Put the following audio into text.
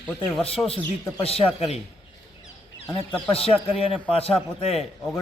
પોતે વર્ષો સુધી તપસ્યા કરી અને તપસ્યા કરી અને પાછા પોતે.